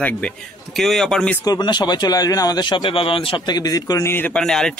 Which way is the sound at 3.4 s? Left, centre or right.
Left.